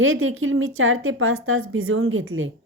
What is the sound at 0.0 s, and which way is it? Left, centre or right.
A woman's voice, right.